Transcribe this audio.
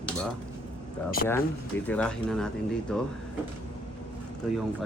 Diba? Tapos yan, titirahin na natin dito. Ito yung